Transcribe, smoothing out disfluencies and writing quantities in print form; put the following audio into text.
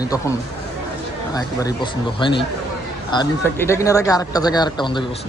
তখন একেবারেই পছন্দ হয়নি। আর ইনফ্যাক্ট এটা কেনার আগে আরেকটা জায়গায় আরেকটা পাঞ্জাবি পছন্দ।